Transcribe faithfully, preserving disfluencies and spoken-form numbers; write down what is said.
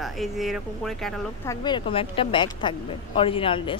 এই যে এরকম করে ক্যাটালগ থাকবে, এরকম একটা ব্যাগ থাকবে, অরিজিনাল ড্রেস।